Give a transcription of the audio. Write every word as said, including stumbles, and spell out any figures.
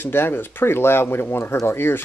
Down, but it's pretty loud and we don't want to hurt our ears.